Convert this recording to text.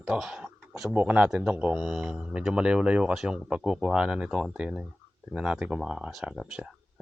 Ito, subukan natin doon kung medyo malayo-layo kasi yung pagkukuhanan nitong antena eh. Tignan natin kung makakasagap siya.